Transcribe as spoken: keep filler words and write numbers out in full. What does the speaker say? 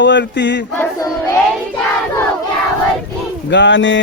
वरती गाणे.